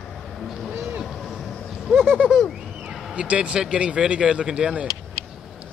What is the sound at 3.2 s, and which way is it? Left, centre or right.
Speech, right.